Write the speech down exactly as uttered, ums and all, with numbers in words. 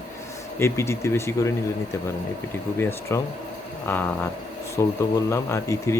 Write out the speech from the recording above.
এপিটিতে বেশি করে নিলে নিতে পারেন, এপিটি খুবই স্ট্রং। আর সোল তো বললাম, আর ইথিরিয়াম।